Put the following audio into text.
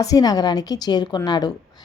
కాశీనగరానికి చేరుకున్నాడు.